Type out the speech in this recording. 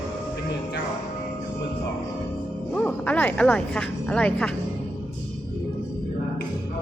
เป็น19,000 12,000 โอ้อร่อย อร่อยค่ะ อร่อยค่ะ